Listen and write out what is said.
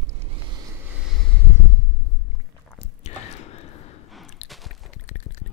(no speech)